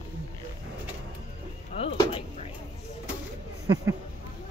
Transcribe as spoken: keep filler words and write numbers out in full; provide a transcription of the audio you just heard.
Oh, like brands.